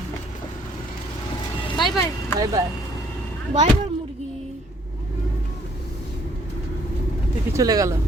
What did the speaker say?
Bye bye. Bye bye. Bye bye মুরগি। দেখি চলে গেল।